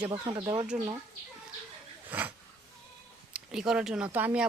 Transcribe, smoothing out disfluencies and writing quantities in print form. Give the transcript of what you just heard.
যে বকনাটা দেওয়ার জন্য, ই করার জন্য। তো আমি।